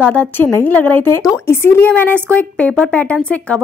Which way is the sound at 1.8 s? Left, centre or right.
Left.